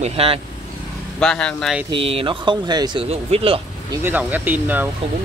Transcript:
12. Và hàng này thì nó không hề sử dụng vít lửa. Những cái dòng Stihl 042.